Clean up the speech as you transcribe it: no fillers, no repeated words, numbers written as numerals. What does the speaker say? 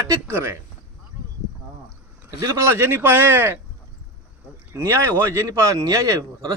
નાટક કરે. દિલીપલાલ, જેની પાસે ન્યાય હોય, જેની પાસે ન્યાય.